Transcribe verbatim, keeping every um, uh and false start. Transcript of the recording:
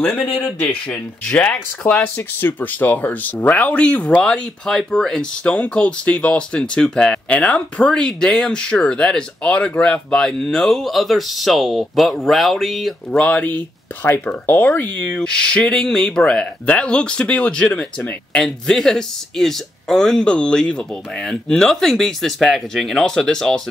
Limited edition Jakks Classic Superstars Rowdy Roddy Piper and Stone Cold Steve Austin two-pack. And I'm pretty damn sure that is autographed by no other soul but Rowdy Roddy Piper. Are you shitting me, Brad? That looks to be legitimate to me. And this is unbelievable, man. Nothing beats this packaging, and also this Austin.